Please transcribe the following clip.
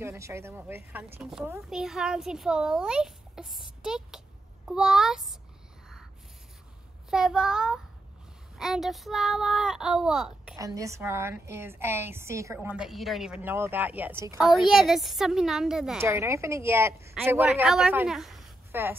You want to show them what we're hunting for? We're hunting for a leaf, a stick, grass, feather, and a flower, a rock. And this one is a secret one that you don't even know about yet. So you can't open it. Oh yeah, there's something under there. Don't open it yet. So what do we have to find first?